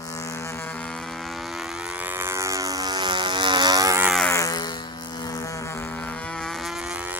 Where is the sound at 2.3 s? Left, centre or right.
Right.